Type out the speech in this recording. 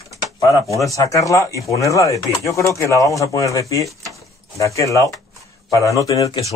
Para poder sacarla y ponerla de pie. Yo creo que la vamos a poner de pie de aquel lado para no tener que